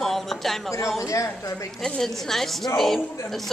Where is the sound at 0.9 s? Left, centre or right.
Left.